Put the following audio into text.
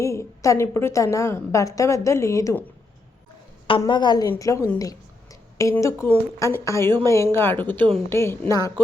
తనిప్పుడు తన భర్త వద్ద లేదు, అమ్మ వాళ్ళ ఇంట్లో ఉంది. ఎందుకు అని అయోమయంగా అడుగుతూ ఉంటే నాకు.